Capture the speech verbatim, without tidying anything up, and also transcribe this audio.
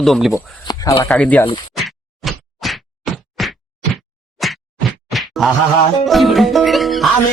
দম লিব শালা কাকে দিয়ালি।